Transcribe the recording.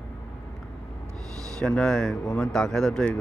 现在我们打开的这个。